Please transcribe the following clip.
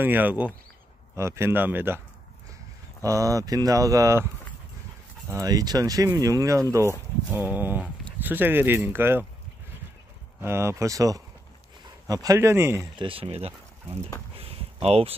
하고 빛나입니다. 빛나가 2016년도 수제결이니까요. 벌써 8년이 됐습니다.